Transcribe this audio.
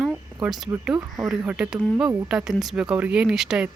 ಕೊಡಿಸ್ಬಿಟ್ಟು ಅವ್ರಿಗೆ ಹೊಟ್ಟೆ ತುಂಬ ಊಟ ತಿನ್ನಿಸ್ಬೇಕು. ಅವ್ರಿಗೇನು ಇಷ್ಟ.